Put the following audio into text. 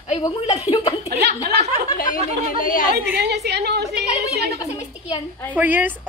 Ay, huwag mong ilagay yung kandila. Ala, ala. Kainin nila yan. Ay, tingnan niya si ano, si... Tingnan mo yung ano kasi may stick yan. 4 years.